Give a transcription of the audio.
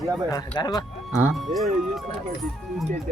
हा.